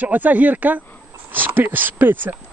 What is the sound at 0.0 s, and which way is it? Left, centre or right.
Speech, right.